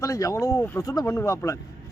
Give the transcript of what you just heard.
எவ்வளோ பிரச்சனை பண்ணுவாப்புல.